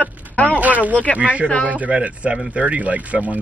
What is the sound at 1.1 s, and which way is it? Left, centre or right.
Speech, right.